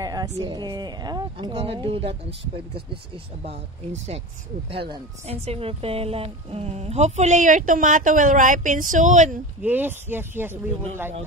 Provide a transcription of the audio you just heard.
Oh, sige. Okay. I'm gonna do that and spray because this is about insects, repellents. Insect repellent. Hopefully your tomato will ripen soon. Yes, we would like that.